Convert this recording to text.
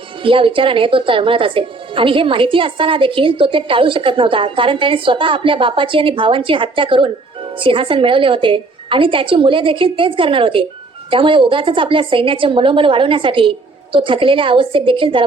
या विचाराने तो तळमळत असे. आणि हे माहिती असताना देखील तो ते टाळू शकत नव्हता, कारण त्याने स्वतः आपल्या बापाची आणि भावांची हत्या करून सिंहासन मिळवले होते आणि त्याची मुले देखील तेच करणार होते. त्यामुळे उगाचच आपल्या सैन्याचे मनोबल वाढवण्यासाठी तो थकलेल्या अवस्थेत देखील.